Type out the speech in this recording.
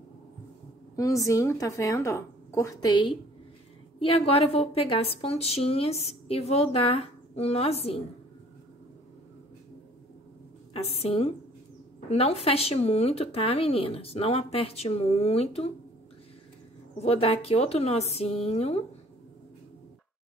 Umzinho, tá vendo, ó? Cortei. E agora, eu vou pegar as pontinhas e vou dar um nozinho. Assim. Não feche muito, tá, meninas? Não aperte muito. Vou dar aqui outro nozinho.